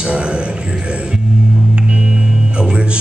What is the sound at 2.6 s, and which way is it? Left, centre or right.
Music, right.